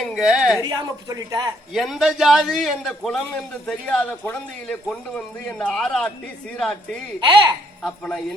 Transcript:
எங்க தெரியாம சொல்லிட்ட. எந்த ஜாதி எந்த குலம் என்று தெரியாத குழந்தையிலே கொண்டு வந்து என்னை ஆராட்டி சீராட்டி அப்ப நான்.